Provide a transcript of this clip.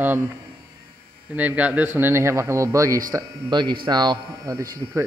And they've got this one, and they have like a little buggy style that you can put